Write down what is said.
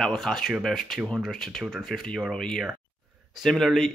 That will cost you about 200 to 250 euro a year. Similarly,